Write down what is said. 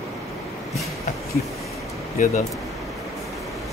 ये.